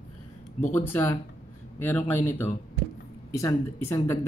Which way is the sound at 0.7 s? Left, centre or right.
Centre.